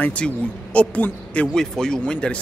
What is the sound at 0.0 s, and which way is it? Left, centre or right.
A man's voice, centre.